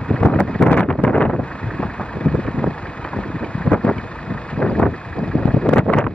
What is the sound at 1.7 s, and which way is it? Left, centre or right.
Vehicle, left.